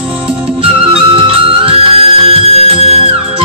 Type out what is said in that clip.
(no speech)